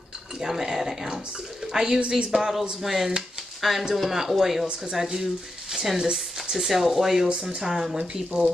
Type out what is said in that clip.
Yeah, I'm gonna add an ounce. I use these bottles when I'm doing my oils because I do tend to sell oils sometime when people